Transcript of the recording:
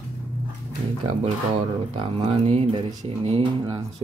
Ini kabel power utama nih dari sini langsung.